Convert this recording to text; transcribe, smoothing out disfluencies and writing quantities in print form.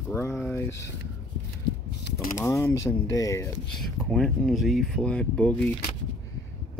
Rise. The Moms and Dads. Quentin's E-Flat Boogie.